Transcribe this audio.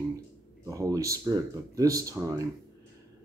The Holy Spirit. But this time,